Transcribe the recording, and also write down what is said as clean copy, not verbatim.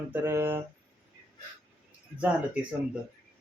नंतर झालं ते समजा.